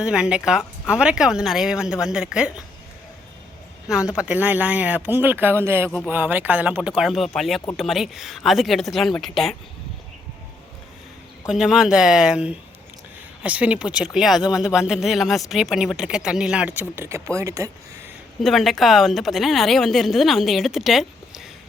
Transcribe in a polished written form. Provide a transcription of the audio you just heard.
வெண்டைக்காய், அவரைக்காய் வந்து நிறையவே வந்து வந்திருக்கு. நான் வந்து பார்த்திங்கன்னா எல்லாம் பொங்கலுக்காக வந்து அவரைக்காய் அதெல்லாம் போட்டு குழம்பு பள்ளியாக கூட்டு மாதிரி அதுக்கு எடுத்துக்கலான்னு விட்டுட்டேன். கொஞ்சமாக அந்த அஸ்வினி பூச்சி இருக்கு இல்லையா, அது வந்து வந்திருந்தது. எல்லாமே ஸ்ப்ரே பண்ணி விட்டுருக்கேன், தண்ணியெலாம் அடித்து விட்டுருக்கேன், போயிடுது. இந்த வெண்டைக்காய் வந்து பார்த்திங்கன்னா நிறைய வந்து இருந்தது, நான் வந்து எடுத்துட்டேன்.